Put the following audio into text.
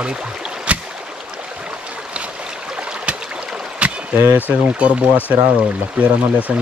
Ese es un corvo acerado, las piedras no le hacen